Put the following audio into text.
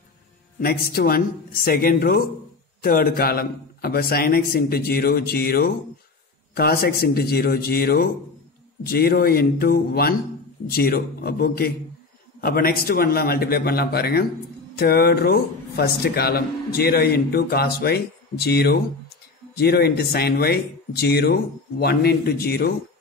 Next one, second row third column. அப்போ sin x into 0 0, cos x into 0 0, 0 into 1 0. அப்போ okay, அப்போ next ஒன்லாம் multiply பண்ணலாம் பாருங்க. Third row first column, 0 into cos y 0, 0 into sin y 0, 1 into 0.